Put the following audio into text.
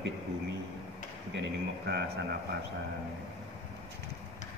Bumi, kemudian ini Mekah, Sanapasan.